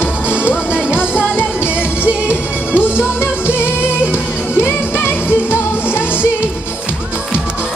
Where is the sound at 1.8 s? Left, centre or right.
Right.